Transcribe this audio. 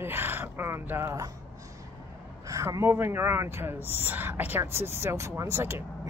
And I'm moving around because I can't sit still for 1 second.